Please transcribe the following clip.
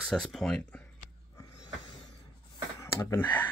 Access point. I've been